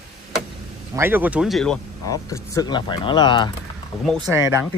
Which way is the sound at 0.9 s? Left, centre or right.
Centre.